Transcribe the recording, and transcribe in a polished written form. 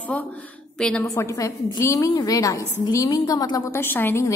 Page number 45, gleaming red eyes. Gleaming का मतलब होता है शाइनिंग।